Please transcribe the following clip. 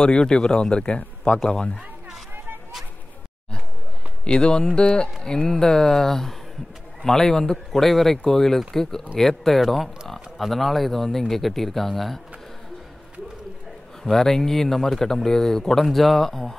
ஒரு யூடியூபராக வந்திருக்கேன், பார்க்கலாம் வாங்க. இது வந்து இந்த மலை வந்து குடைவரை கோயிலுக்கு ஏற்ற இடம், அதனால் இதை வந்து இங்கே கட்டியிருக்காங்க. வேற எங்கேயும் இந்த மாதிரி கட்ட முடியாது. இது குடஞ்சா.